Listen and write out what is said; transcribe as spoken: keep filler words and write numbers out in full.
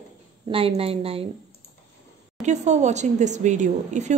nine nine nine. Thank you for watching this video. If you